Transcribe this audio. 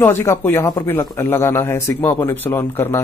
Logic आपको यहां पर भी लगाना है, sigma upon epsilon करना।